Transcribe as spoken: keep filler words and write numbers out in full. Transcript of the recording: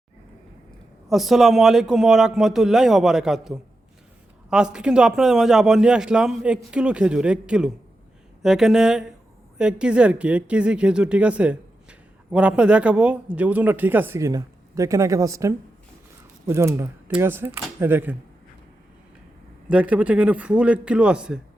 আসসালামু আলাইকুম রহমতুল্লাহ ওবারাকাতু। আজকে কিন্তু আপনাদের মাঝে আবার নিয়ে আসলাম এক কিলো খেজুর, এক কিলো, এখানে এক কেজি আর কি, এক কেজি খেজুর, ঠিক আছে। এখন আপনার দেখাবো যে ওজনটা ঠিক আছে কি না। দেখেন আগে ফার্স্ট টাইম ওজনটা ঠিক আছে, এই দেখেন, দেখতে পাচ্ছেন এখানে ফুল এক কিলো আছে।